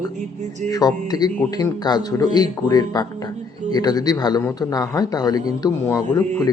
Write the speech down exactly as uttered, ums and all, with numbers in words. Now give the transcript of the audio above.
সব থেকে কঠিন কাজ হলো এই গুড়ের পাকটা। এটা যদি ভালো মতো না হয় তাহলে কিন্তু মোয়াগুলো খুলে।